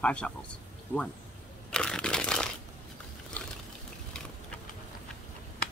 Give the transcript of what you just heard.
5 shuffles. 1.